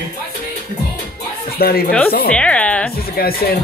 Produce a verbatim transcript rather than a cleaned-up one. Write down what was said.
It's not even Go a song. Sarah. It's just a guy saying.